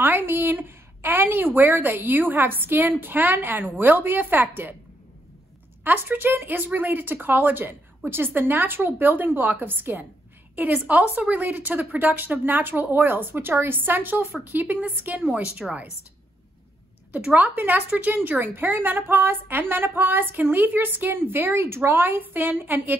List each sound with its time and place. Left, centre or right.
0.0 s a woman's voice: right
5.9 s a woman's voice: right
10.7 s a woman's voice: right
15.6 s a woman's voice: centre
17.1 s a woman's voice: right